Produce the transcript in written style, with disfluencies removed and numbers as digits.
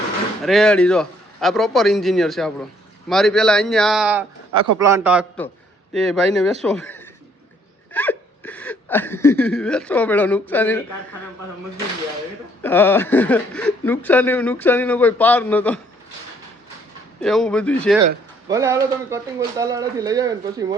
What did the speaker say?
Ready. જો, આ proper engineer છે આપણો. મારી પેલા અહીંયા આખો પ્લાન્ટ આખતો, તે ભાઈને વેચવો વેચવો પડ્યો. નુકસાની, હા, નુકસાનીનો કોઈ પાર નતો. એવું બધું છે. ભલે હાલો, તમે કટિંગ ઓઇલ તાલાળાથી લઈ આવે ને પછી.